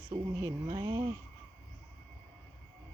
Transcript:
ซูมเห็นไหม